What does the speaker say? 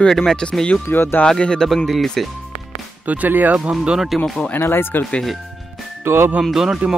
Head matches में UP योद्धा आगे है दबंग दिल्ली से। तो चलिए अब हम दोनों टीमों को एनालाइज करते हैं। तो अब हम दोनों टीमों।